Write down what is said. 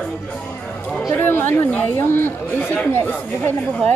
Pero yung ano niya, yung isip niya is buhay na buhay.